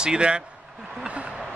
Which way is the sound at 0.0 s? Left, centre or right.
Centre.